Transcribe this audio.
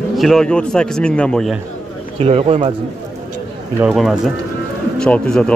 Kiloga 38 mingdan bo'lgan. Kiloga qo'ymadingiz. Kiloga qo'ymadingiz. Shu 600.